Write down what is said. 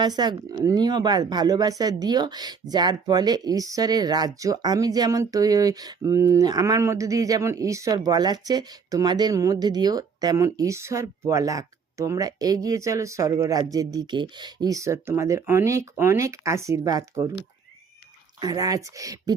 ভালোবাসা নিও বা ভালোবাসা দিও, যার ফলে ঈশ্বরের রাজ্য আমি যেমন আমার মধ্যে দিয়ে যেমন ঈশ্বর বলাচ্ছে, তোমাদের মধ্যে দিয়েও তেমন ঈশ্বর বলাক। তোমরা এগিয়ে চলো স্বর্গরাজ্যের দিকে। ঈশ্বর তোমাদের অনেক অনেক আশীর্বাদ করুক। আর আজ।